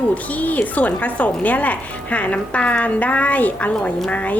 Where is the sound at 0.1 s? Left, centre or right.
Left.